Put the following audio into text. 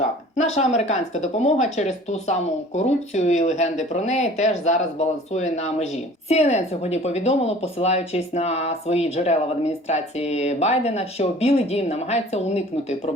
Наша американська допомога через ту саму корупцію і легенди про неї теж зараз балансує на межі. CNN сьогодні повідомило, посилаючись на свої джерела в адміністрації Байдена, що Білий дім намагається уникнути проблем.